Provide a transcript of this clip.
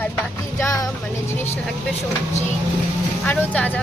আর বাকি যা মানে জিনিস লাগবে, সবজি আরও যা যা।